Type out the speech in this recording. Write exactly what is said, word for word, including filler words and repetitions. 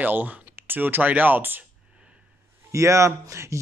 To try it out. Yeah.